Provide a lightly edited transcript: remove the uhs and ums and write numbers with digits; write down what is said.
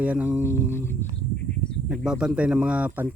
Yan ang nagbabantay ng mga.